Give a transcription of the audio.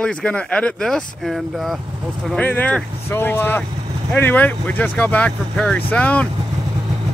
He's gonna edit this and post it on Hey there. So anyway, we just got back from Parry Sound.